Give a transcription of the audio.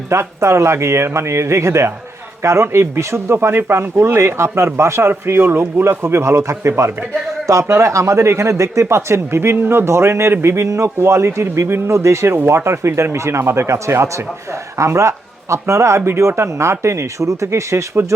Doctor লাগিয়ে মানে রেখে দেয়া, কারণ এই বিশুদ্ধ পানি পান করলে আপনার বাসার প্রিয় লোকগুলা খুবই ভালো থাকতে পারবে। তো আপনারা আমাদের এখানে দেখতে পাচ্ছেন বিভিন্ন ধরনের, বিভিন্ন কোয়ালিটির, বিভিন্ন দেশের water filter machine আমাদের কাছে আছে। আপনারা ভিডিওটা না টেনে শুরু থেকে শেষ পর্যন্ত।